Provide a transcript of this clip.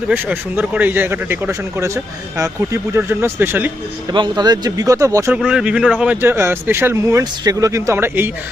বেশ সুন্দর করে এই জায়গাটা ডেকোরেশন করেছে খুঁটি পুজোর জন্য স্পেশালি, এবং তাদের যে বিগত বছরগুলোর বিভিন্ন রকমের যে স্পেশাল মুভমেন্টস সেগুলো কিন্তু আমরা এই